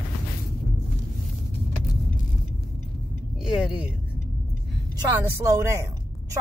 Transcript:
Yeah, it is. Trying to slow down.